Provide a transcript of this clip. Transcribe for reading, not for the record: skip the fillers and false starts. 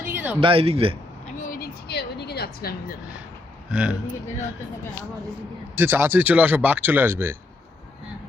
না, এদিক দে। আমি ওই দিক থেকে ওইদিকে যাচ্ছিলাম এই জন্য। হ্যাঁ। ওইদিকে বের হতে হবে আবার এদিকে। তাড়াতাড়ি চলে আসো, বাঘ চলে আসবে। হ্যাঁ।